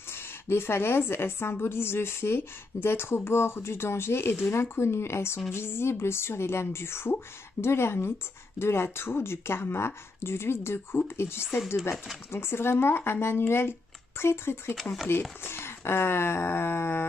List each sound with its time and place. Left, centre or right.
0.1 s a woman's voice: left